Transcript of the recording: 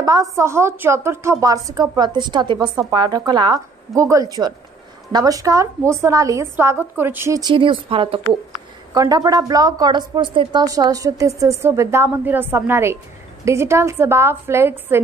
ସେବା ସହ ଚତୁର୍ଥ ବାର୍ଷିକ ପ୍ରତିଷ୍ଠା ଦିବସ ପାଳନ କଲା ଗୁଗଲ ଜୋନ୍। ନମସ୍କାର, ମୁଁ ସୋନାଲି, ସ୍ୱାଗତ କରୁଛି ଜି ନ୍ୟୁଜ୍ ଭାରତକୁ। କଣ୍ଟାପଡ଼ା ବ୍ଲକ ଗଡ଼ସପୁର ସ୍ଥିତ ସରସ୍ୱତୀ ଶିଶୁ ବିଦ୍ୟା ମନ୍ଦିର ସାମ୍ନାରେ ଡିଜିଟାଲ ସେବା ଫ୍ଲେକ୍ସ।